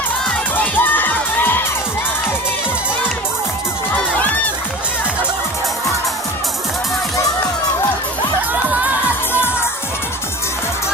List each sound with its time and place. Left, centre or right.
0.5 s music: left